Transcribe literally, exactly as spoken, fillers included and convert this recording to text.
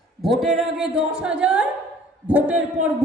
ভোটের আগে দশ হাজার, ভোটের পর।